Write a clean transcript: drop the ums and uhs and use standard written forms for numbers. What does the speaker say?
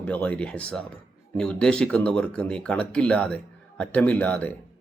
ബിഗൈരി ഹിസാബ്. നീ ഉദ്ദേശിക്കുന്നവർക്ക് നീ കണക്കില്ലാതെ അറ്റമില്ലാതെ.